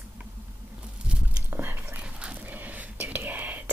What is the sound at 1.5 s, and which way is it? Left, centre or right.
Whispering, right.